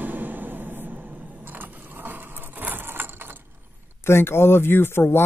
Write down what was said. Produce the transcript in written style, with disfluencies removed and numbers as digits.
Thank all of you for watching.